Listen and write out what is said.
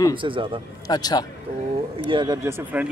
हमसे ज़्यादा। अच्छा। तो ये अगर जैसे फ्रंट।